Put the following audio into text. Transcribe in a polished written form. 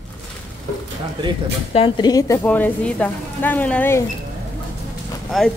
Tan triste, pues. Tan triste, pobrecita. Dame una de ellas. Ay.